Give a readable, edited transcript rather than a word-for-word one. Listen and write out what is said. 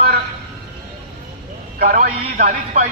कारवाई ही झालीच पाहिजे.